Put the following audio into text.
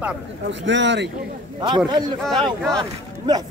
الخضاري. تبارك.